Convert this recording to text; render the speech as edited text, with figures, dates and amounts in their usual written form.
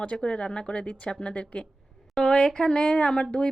মজা করে রান্না করে দিচ্ছে আপনাদেরকে। তো এখানে আমার দুই